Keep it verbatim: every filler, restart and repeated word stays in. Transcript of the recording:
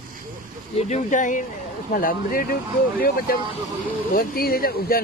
Dia, dia hujan semalam, dia, dia, dia, dia macam berhenti sekejap hujan.